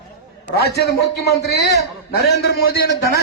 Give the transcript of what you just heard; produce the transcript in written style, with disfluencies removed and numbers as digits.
ರಾಜ್ಯದ ಮುಖ್ಯಮಂತ್ರಿ ನರೇಂದ್ರ ಮೋದಿ ದನ.